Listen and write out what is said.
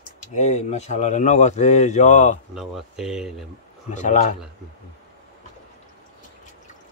မၤဆါလီၤဒီးနီၢ်ဂီၤသ့ယီၤ, နီၢ်ဂီၤသ့, မၤဆါလီၤ.